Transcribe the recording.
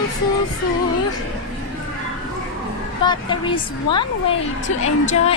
Full, full. But there is one way to enjoy.